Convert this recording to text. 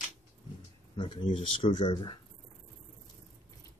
I'm not going to use a screwdriver.